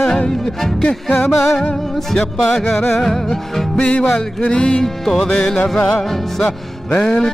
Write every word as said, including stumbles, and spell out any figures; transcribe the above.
Que jamás se apagará. Viva el grito de la raza del